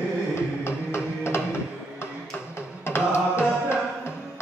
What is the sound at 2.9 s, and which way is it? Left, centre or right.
Music, left.